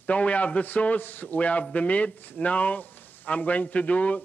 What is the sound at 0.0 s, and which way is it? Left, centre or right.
A man's voice, left.